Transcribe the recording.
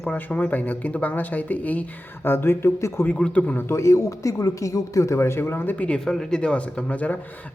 পড়ার সময় পাই না, কিন্তু বাংলা সাহিত্যে এই দু একটা উক্তি খুবই গুরুত্বপূর্ণ। তো এই উক্তিগুলো কী কী উক্তি হতে পারে সেগুলো আমাদের পিডিএফ অলরেডি দেওয়া আছে। তোমরা যারা